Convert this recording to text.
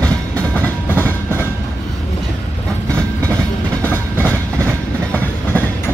(no speech)